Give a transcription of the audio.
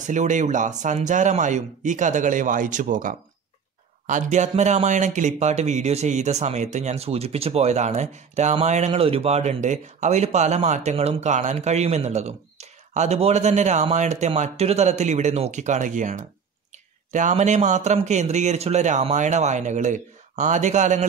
മനസ്സിലൂടെയുള്ള സഞ്ചാരമായും ഈ കഥകളെ വായിച്ചു പോകാം. അധ്യാത്മരാമായണം കിളിപ്പാട്ട് വീഡിയോ ചെയ്ത സമയത്ത് ഞാൻ സൂചിപ്പിച്ചു പോയതാണ് രാമായണങ്ങൾ ഒരുപാടുണ്ട്, അവയിൽ പല മാറ്റങ്ങളും കാണാൻ കഴിയുമെന്നുള്ളതും. അതുപോലെ തന്നെ രാമായണത്തെ മറ്റൊരു തലത്തിൽ ഇവിടെ നോക്കിക്കാണുകയാണ്. രാമനെ മാത്രം കേന്ദ്രീകരിച്ചുള്ള രാമായണ വായനകൾ ആദ്യകാലങ്ങളിൽ.